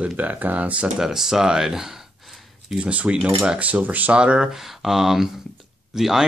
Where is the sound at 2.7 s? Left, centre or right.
Right.